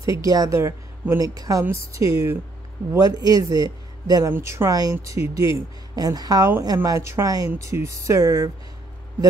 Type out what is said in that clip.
Together when it comes to what is it that I'm trying to do and how am I trying to serve the